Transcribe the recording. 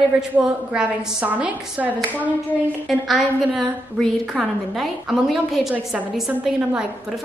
Ritual grabbing Sonic. So I have a Sonic drink and I'm gonna read Crown of Midnight. I'm only on page like 70 something and I'm like, what if